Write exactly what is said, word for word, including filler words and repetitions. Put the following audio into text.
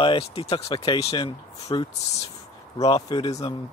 Diet, detoxification, fruits, raw foodism.